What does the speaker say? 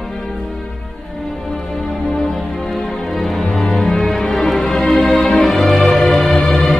(no speech)